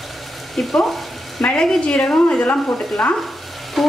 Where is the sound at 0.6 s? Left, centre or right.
Centre.